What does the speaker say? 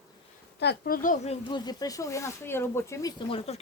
Так, продовжуємо, друзі. Прийшов я на своє робоче місце, може, трошки.